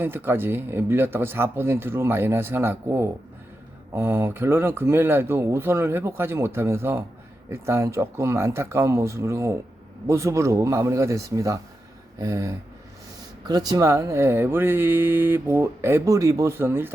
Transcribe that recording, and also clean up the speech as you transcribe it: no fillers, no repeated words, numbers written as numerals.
까지 밀렸다가 4%로 마이너스가 났고, 결론은 금요일 날도 5선을 회복하지 못하면서 일단 조금 안타까운 모습으로 마무리가 됐습니다. 예. 그렇지만 에브리봇은 일단